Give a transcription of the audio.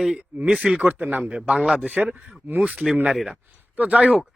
মিছিল করতে নামবে বাংলাদেশের মুসলিম নারীরা। তো যাই হোক।